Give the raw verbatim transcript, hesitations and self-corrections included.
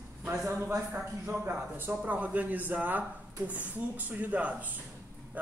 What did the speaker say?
Mas ela não vai ficar aqui jogada, é só para organizar o fluxo de dados.